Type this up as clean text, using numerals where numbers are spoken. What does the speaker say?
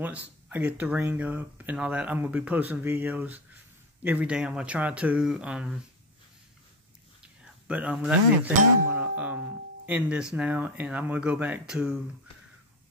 Once I get the ring up and all that, I'm gonna be posting videos every day. I'm gonna try to. But with that being said, I'm gonna end this now, and I'm gonna go back to